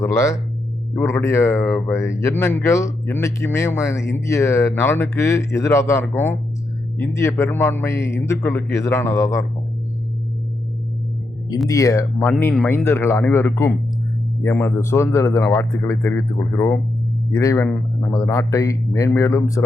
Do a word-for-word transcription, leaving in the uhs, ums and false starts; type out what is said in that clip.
இவர்களுடைய எண்ணங்கள் என்றைக்குமே இந்திய நலனுக்கு எதிராக தான் இருக்கும். இந்திய பெரும்பான்மை இந்துக்களுக்கு எதிரானதாக தான் இருக்கும். இந்திய மண்ணின் மைந்தர்கள் அனைவருக்கும் எமது சுதந்திர தின வாழ்த்துக்களை தெரிவித்துக் கொள்கிறோம். இறைவன் நமது நாட்டை மேன்மேலும் சிற.